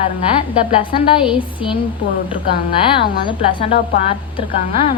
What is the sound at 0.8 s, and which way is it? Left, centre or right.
A woman's voice, centre.